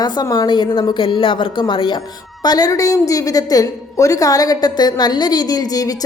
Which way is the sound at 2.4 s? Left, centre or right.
Left.